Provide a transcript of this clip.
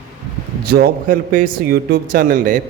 Job helpers YouTube ചാനലിന്റെ.